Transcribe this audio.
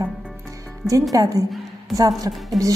День пятый. Завтрак.